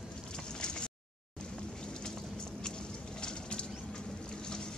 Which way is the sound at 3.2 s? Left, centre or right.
Left.